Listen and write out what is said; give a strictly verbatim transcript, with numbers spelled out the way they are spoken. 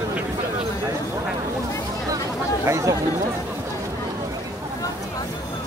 다이소 골목?